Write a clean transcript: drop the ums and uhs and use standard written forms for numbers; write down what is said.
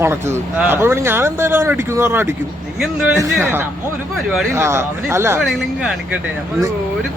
ഉണച്ചത്. അപ്പൊ പിന്നെ ഞാൻ എന്തായാലും അവൻ അടിക്കും എന്ന് പറഞ്ഞാൽ അടിക്കും. നിങ്ങ എന്ത് വേണമെങ്കിലും ചെയ്യ്. നമ്മ ഒരു പരിപാടി അല്ല. വേണമെങ്കിലും കാണിക്കട്ടെ, നമ്മ ഒരു.